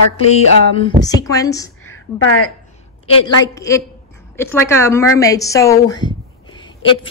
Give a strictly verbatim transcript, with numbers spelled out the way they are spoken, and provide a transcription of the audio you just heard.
Sparkly um, sequins, but it like it it's like a mermaid, so it